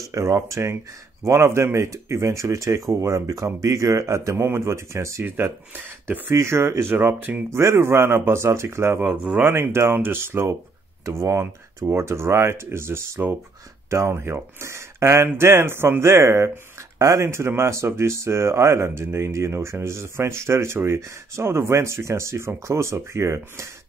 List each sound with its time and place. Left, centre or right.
0.0 s speech: right
5.2 s speech: right
9.0 s speech: right